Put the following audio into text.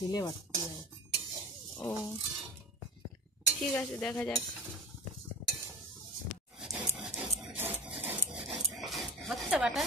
শিলে বাটতে হবে। ও ঠিক আছে, দেখা যাক। হচ্ছে বাটা।